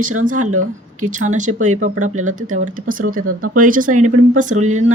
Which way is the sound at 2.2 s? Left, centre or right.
Right.